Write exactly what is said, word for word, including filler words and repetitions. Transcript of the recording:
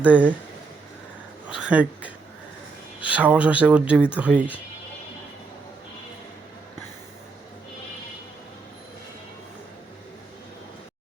অনেক সাহস আসে, উজ্জীবিত হই।